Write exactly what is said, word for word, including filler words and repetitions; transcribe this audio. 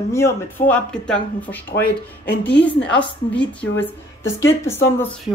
Mir mit Vorabgedanken verstreut in diesen ersten Videos. Das gilt besonders für